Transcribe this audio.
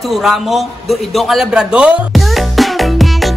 Tsura mo, do ido nga labrador.